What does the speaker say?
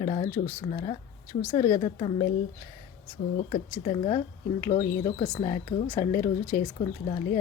అని చూస్తున్నారా? చూసారు కదా తమ్మెల్. సో ఖచ్చితంగా ఇంట్లో ఏదో ఒక స్నాక్ సండే రోజు చేసుకొని తినాలి.